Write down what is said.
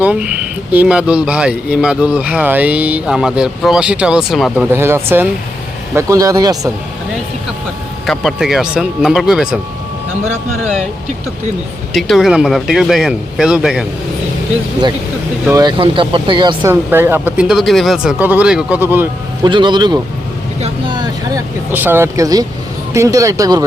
ইমাদুল ভাই আমাদের প্রবাসী ট্রাভেলসের মাধ্যমে দেখা যাচ্ছেন। ভাই, কোন জায়গা থেকে আসছেন? আমি আইছি কাপ্পার। কাপ্পার থেকে আসছেন। নাম্বার কই পেয়েছেন? নাম্বার আপনার টিকটক থেকে নিচ্ছি। টিকটক থেকে নাম্বার না, টিকটক দেখেন, ফেসবুক দেখেন? যাক, ফেসবুক, টিকটক থেকে। তো এখন কাপ্পার থেকে আসছেন, আপনি তিনটা তো কিনে ফেলছেন। কত করে, কত করে ওজন কতটুকু? এটা আপনার 8.5 কেজি। 8.5 কেজি। তিনটের একটা করবে।